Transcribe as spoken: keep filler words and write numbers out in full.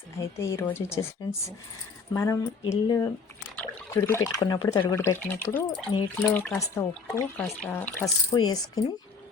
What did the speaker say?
అయితే ఈరోజు వచ్చేసి ఫ్రెండ్స్, మనం ఇల్లు తుడిపి పెట్టుకున్నప్పుడు, తడిగుడ్డ పెట్టినప్పుడు నీటిలో కాస్త ఉప్పు, కాస్త పసుపు వేసుకుని.